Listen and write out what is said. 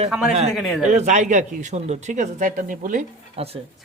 খামারে এসে দেখে নিয়ে যাবে। এই জায়গা কি সুন্দর, ঠিক আছে, চারটা নিপুলি আছে।